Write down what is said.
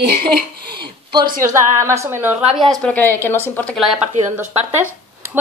Por si os da más o menos rabia, espero que no os importe que lo haya partido en dos partes.